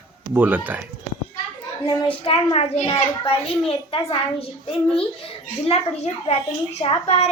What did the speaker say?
बोलत आहे. नमस्कार, माझे नाव रुपाली. मी इयत्ता सहावी शिकते. मी जिल्हा परिषद प्राथमिक शाळा.